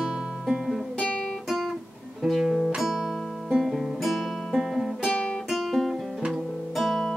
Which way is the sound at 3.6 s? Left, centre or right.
Centre.